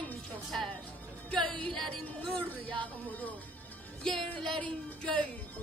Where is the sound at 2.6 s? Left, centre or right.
Left.